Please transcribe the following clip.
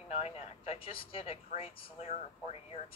Act. I just did a great Solera report a year or